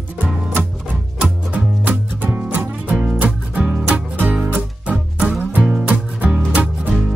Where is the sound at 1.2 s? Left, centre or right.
Right.